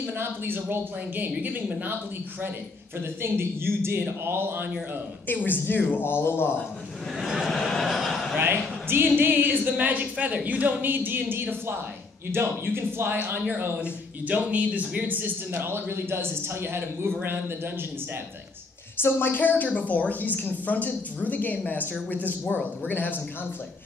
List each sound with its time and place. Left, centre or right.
0.2 s a man's voice: right
3.2 s a man's voice: right
5.3 s speech: left
7.2 s a man's voice: centre
8.4 s speech: right
9.1 s a woman's voice: right
13.7 s a woman's voice: right
15.6 s a man's voice: right
18.9 s a woman's voice: left